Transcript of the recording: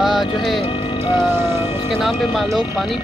जो है उसके नाम पे लोग पानी।